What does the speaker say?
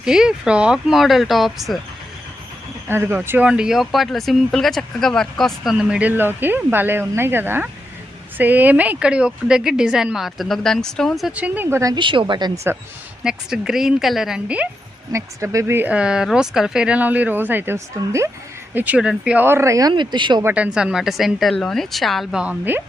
Frock model tops. అదిగో చూడండి, yoke పార్ట్లో సింపుల్గా చక్కగా వర్క్ వస్తుంది మిడిల్లోకి. భలే ఉన్నాయి కదా. సేమే ఇక్కడ యోక్ దగ్గర డిజైన్ మారుతుంది. ఒక దానికి స్టోన్స్ వచ్చింది, ఇంకో దానికి show buttons. Next green colour అండి. Next baby rose colour, Fair and Lovely rose అయితే వస్తుంది. ఇది చూడండి, pure rayon with show buttons అనమాట సెంటర్లోని. చాలా బాగుంది.